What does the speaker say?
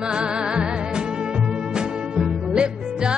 Mine. Well, it was